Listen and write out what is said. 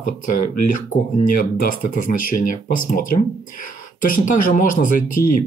Вот легко не отдаст это значение. Посмотрим. Точно так же можно зайти.